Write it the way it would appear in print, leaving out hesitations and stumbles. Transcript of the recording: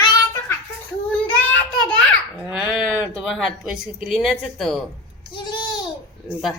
হ্যাঁ, তোমার হাত পরিষ্কার ক্লিন আছে তো? বাহ।